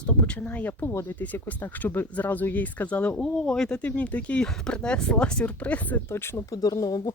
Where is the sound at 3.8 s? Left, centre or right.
Left.